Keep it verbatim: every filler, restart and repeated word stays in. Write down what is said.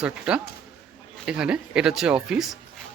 রিসর্টটা এখানে, এটা হচ্ছে অফিস।